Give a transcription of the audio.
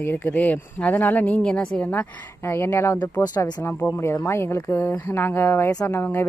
இருக்குது. அதனால் நீங்கள் என்ன செய்யணும்னா, என்னால் வந்து போஸ்ட் ஆஃபீஸ்லாம் போக முடியாதும்மா, எங்களுக்கு நாங்கள் வயசானவங்க.